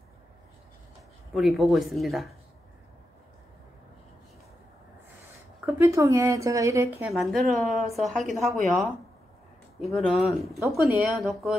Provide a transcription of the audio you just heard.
뿌리 보고 있습니다. 커피통에 제가 이렇게 만들어서 하기도 하고요. 이거는 노끈이에요. 노끈.